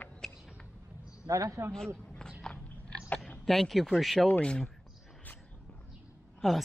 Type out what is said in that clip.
Thank you for showing us.